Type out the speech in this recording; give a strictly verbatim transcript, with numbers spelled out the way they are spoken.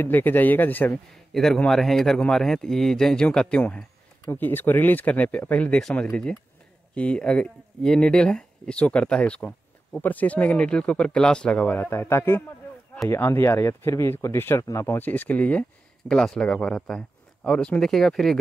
लेके जाइएगा, जैसे अभी इधर घुमा रहे हैं इधर घुमा रहे हैं तो ये ज्यों का त्यों है, क्योंकि इसको रिलीज करने पे पहले देख समझ लीजिए कि अगर ये नीडल है, ये शो करता है इसको, ऊपर से इसमें नीडल के ऊपर ग्लास लगा हुआ रहता है ताकि ये आंधी आ रही है तो फिर भी इसको डिस्टर्ब ना पहुँचे, इसके लिए ये ग्लास लगा हुआ रहता है। और उसमें देखिएगा फिर ये।